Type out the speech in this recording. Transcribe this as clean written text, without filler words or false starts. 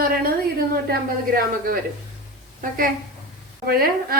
പറയുന്നത് 250 ഗ്രാമൊക്കെ വരും. ഓക്കെ, അപ്പോൾ.